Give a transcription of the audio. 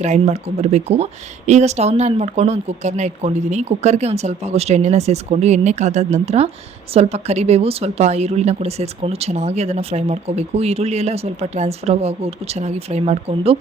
Grind ಮಾಡ್ಕೊಂಬರಬೇಕು. ಈಗ ಸ್ಟವ್ನ on ಮಾಡ್ಕೊಂಡು ಒಂದು ಕುಕ್ಕರ್ನ ಇಟ್ಕೊಂಡಿದ್ದೀನಿ. ಕುಕ್ಕರ್ಗೆ ಒಂದು ಸ್ವಲ್ಪ ಆಗೋಷ್ಟು ಎಣ್ಣೆನ ಸೇರಿಸ್ಕೊಂಡು, ಎಣ್ಣೆ ಕಾದಾದ ನಂತರ ಸ್ವಲ್ಪ ಕರಿಬೇವು, ಸ್ವಲ್ಪ ಈರುಳ್ಳಿನ ಕೂಡ ಸೇರಿಸ್ಕೊಂಡು ಚೆನ್ನಾಗಿ ಅದನ್ನು ಫ್ರೈ ಮಾಡ್ಕೋಬೇಕು. ಈರುಳ್ಳಿ ಎಲ್ಲ ಸ್ವಲ್ಪ ಟ್ರಾನ್ಸ್ಫರ್ ಆಗೋವರೆಗೂ ಚೆನ್ನಾಗಿ ಫ್ರೈ ಮಾಡಿಕೊಂಡು.